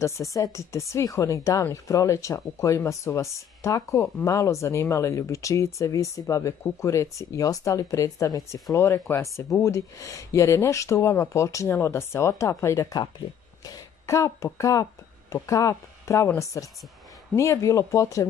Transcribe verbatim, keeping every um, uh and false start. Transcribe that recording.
Da se setite svih onih davnih proleća u kojima su vas tako malo zanimale ljubičice, visibabe, kukureci i ostali predstavnici flore koja se budi, jer je nešto u vama počinjalo da se otapa i da kaplje. Kap po kap po kap, pravo na srce. Nije bilo potrebno.